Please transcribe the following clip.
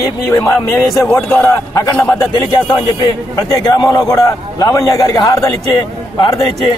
మేము వేసే ఓటు ద్వారా అఖండ మద్దతు తెలియజేస్తామని చెప్పి ప్రతి గ్రామంలో కూడా లావణ్య గారికి హారతలు ఇచ్చి.